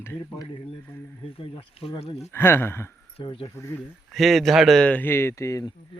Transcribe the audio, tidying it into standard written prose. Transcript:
हिर पाडले, हिर नाही पाडलं, हिर काही जास्त खोल घातलं नाही. हां हां हां 44 फूट गेले. हे झाड हे ते. आपलं.